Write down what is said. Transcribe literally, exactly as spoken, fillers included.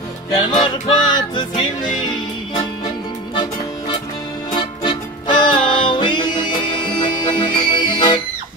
Tellement je crois à tout ce qu'il me dit. Oh oui.